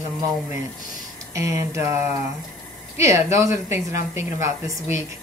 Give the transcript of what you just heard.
The moment. And yeah, those are the things that I'm thinking about this week.